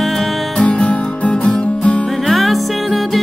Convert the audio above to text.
When I sent a